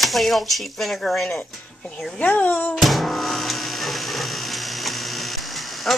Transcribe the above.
plain old cheap vinegar in it. And here we go.